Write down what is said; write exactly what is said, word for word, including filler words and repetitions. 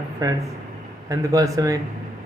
Friends. అందుకోసమే.